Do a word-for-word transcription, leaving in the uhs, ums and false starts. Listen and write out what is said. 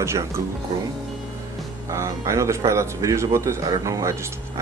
On Google Chrome. Um, I know there's probably lots of videos about this. I don't know. I just